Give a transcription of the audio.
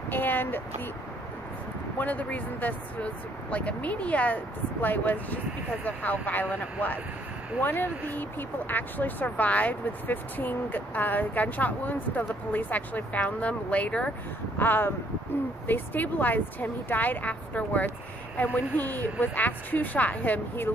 And one of the reasons this was like a media display was just because of how violent it was. One of the people actually survived with 15 gunshot wounds until the police actually found them later. They stabilized him. He died afterwards. And when he was asked who shot him, he